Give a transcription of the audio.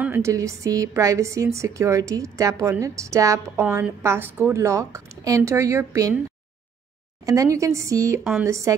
Until you see privacy and security, tap on it, tap on passcode lock, enter your PIN, and then you can see on the